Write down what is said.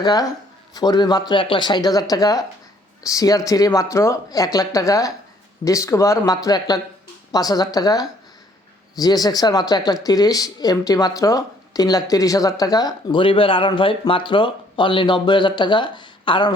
টাকা, 4V মাত্র 1,60,000 টাকা, CR3 মাত্র 1 লাখ টাকা, ডিসকভার মাত্র 1,05,000 টাকা, GSX-R মাত্র 1,30,000, MT মাত্র 3,30,000 টাকা, গরিবের R15 মাত্র অনলি 90,000 টাকা, আর।